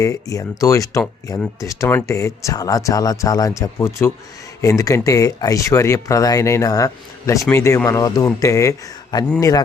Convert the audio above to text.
ఎంతో ఇష్టం. ఎంత ఇష్టం అంటే చాలా చాలా చాలా అని చెప్పవచ్చు. ఎందుకంటే ఐశ్వర్యప్రదాయనైన లక్ష్మీదేవి మన వద్ద ఉంటే అన్ని రకాల.